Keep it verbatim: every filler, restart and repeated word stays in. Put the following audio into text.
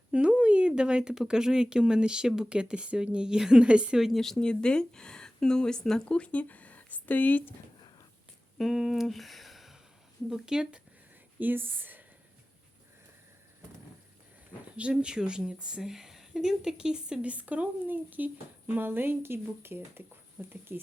Ну і давайте покажу, які в мене ще букети сьогодні є на сьогоднішній день. Ну, ось на кухні стоїть букет із жемчужниці. Він такий собі скромненький, маленький букетик. Отакий.